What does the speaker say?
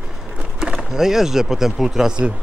No jeżdżę potem pół trasy.